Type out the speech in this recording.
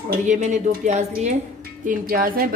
और ये मैंने 2 प्याज लिए, 3 प्याज हैं।